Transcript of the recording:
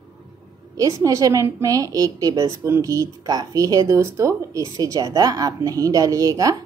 इस मेजरमेंट में 1 टेबलस्पून घी काफ़ी है दोस्तों, इससे ज़्यादा आप नहीं डालिएगा।